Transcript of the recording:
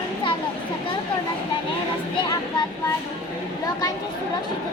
चालक सतर्क नसल्याने रस्ते अपघात वाढून लोकांची सुरक्षितता.